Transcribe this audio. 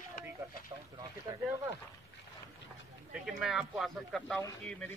अभी कर सकता हूँ चुनाव से पहले। लेकिन मैं आपको आश्वस्त करता हूँ कि मेरी।